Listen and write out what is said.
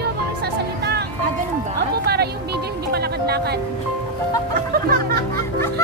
Habang nagsasalita. Ah, ganun ba? Opo, para yung video hindi palakad-lakad.